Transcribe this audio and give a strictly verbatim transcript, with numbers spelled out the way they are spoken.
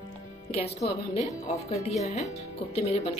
Gas को अब हमने ऑफ कर दिया है। कोफ्ते मेरे बन।